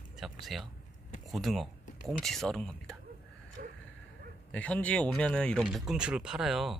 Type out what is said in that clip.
자, 보세요. 고등어 꽁치 썰은 겁니다. 네, 현지에 오면은 이런 묶음추를 팔아요.